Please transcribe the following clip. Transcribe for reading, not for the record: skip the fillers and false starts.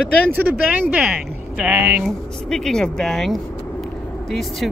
But then to the bang bang. Bang. Speaking of bang, these two